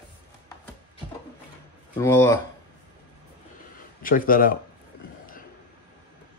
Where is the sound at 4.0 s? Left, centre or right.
Left.